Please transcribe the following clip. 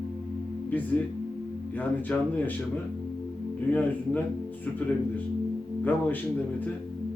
Bizi, yani canlı yaşamı dünya yüzünden süpürebilir. Gama ışın demeti.